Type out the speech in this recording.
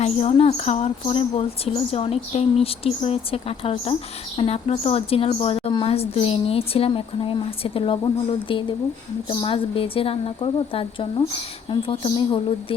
ভাইও না খাওয়ার পরে বলছিল যে অনেকটাই মিষ্টি হয়েছে কাঁঠালটা। মানে আপনারা তো অরিজিনাল বড় মাছ ধুয়ে নিয়েছিলাম, এখন আমি মাছেতে লবণ হলুদ দিয়ে দেবো। আমি তো মাছ ভেজে রান্না করব, তার জন্য আমি প্রথমে হলুদ দিয়ে।